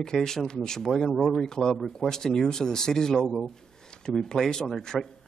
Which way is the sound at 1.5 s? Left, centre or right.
Centre.